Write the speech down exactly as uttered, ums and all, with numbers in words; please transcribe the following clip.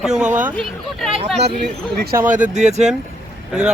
মামা, আপনার রিক্সা আমাদের দিয়েছেন। এই জন্য।